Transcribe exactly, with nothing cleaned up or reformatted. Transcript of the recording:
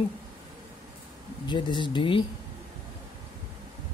J, this is D.